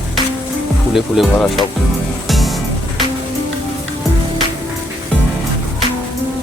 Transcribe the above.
ফুলে ফুলে ভরা সব।